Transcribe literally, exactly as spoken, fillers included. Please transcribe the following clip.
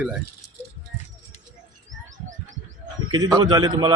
आहे. किती दिवस झाले तुम्हाला?